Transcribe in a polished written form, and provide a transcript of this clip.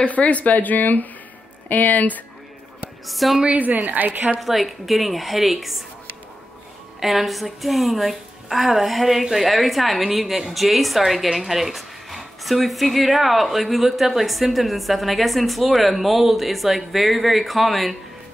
Our first bedroom, and some reason I kept like getting headaches, and I'm just like, dang, like I have a headache like every time. And even Jay started getting headaches. So we figured out, like we looked up like symptoms and stuff, and I guess in Florida mold is like very, very common.